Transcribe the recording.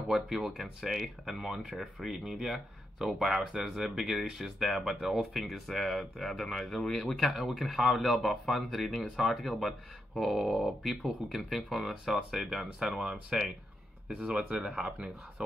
What people can say and monitor free media. So perhaps there's bigger issues there, but the whole thing is, I don't know, we can have a little bit of fun reading this article, but for people who can think for themselves, they understand what I'm saying. This is what's really happening. So.